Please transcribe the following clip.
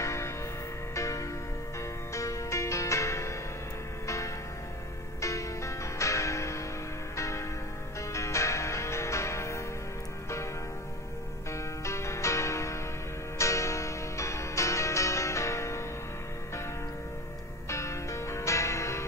(no speech)